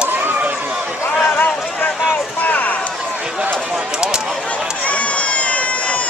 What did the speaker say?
So he's got to do a quick pass. Hey, look how far they are behind the line of scrimmage.